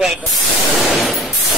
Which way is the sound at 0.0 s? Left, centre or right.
Centre.